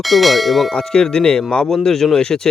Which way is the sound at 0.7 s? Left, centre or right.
Centre.